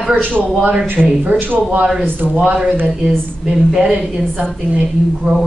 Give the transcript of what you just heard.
Virtual water trade. Virtual water is the water that is embedded in something that you grow.